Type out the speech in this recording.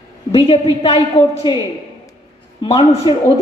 BJP তাই করছে, মানুষের।